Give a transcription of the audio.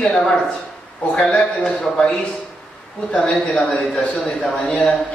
La marcha. Ojalá que nuestro país, justamente en la meditación de esta mañana,